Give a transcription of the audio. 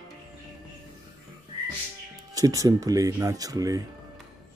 Sit simply, naturally.